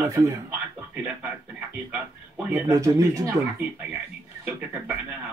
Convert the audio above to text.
فيه. مجموعة اختلافات في الحقيقة، وهي مبنى جميل جدا. الحقيقة يعني لو تتبعناها.